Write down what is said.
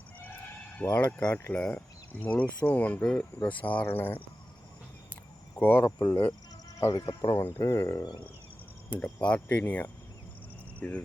வாழைக்காட்டில் முழுசும் வந்து இந்த சாரணை, கோரப்புல், அதுக்கப்புறம் வந்து இந்த பார்த்தீனியா இது.